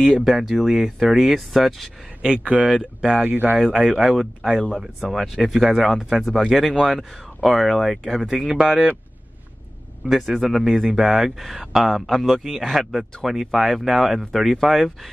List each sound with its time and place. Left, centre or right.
0.2 s speech: centre
2.2 s speech: right
3.3 s speech: right
3.7 s speech: centre
8.3 s speech: centre
10.0 s speech: centre